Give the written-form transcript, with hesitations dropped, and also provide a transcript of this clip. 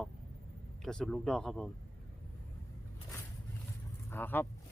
กระสุนลูกดอกครับผม เอาครับ